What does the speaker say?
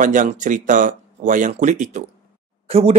Panjang cerita wayang kulit itu. Kebudayaan.